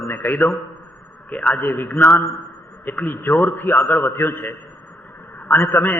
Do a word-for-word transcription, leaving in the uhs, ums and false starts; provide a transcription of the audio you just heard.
તમને કહી દઉં કે આજે વિજ્ઞાન એટલી જોરથી આગળ વધ્યું છે અને તમે.